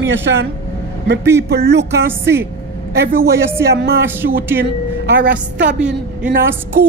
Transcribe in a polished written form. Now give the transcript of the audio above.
Mi people, look and see. Everywhere yuh see a mass shooting or a stabbing inna school.